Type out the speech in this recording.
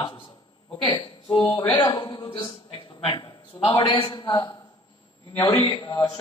Transducer. Okay, so where you are going to do this experiment? So nowadays in every